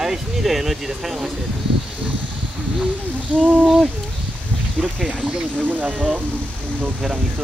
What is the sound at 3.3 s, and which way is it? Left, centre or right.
Speech, right.